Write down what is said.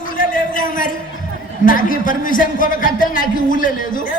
ఊళ్ళో లేవుగా మరి. నాకు పర్మిషన్ కొరకంటే నాకు ఈ ఊళ్ళో లేదు.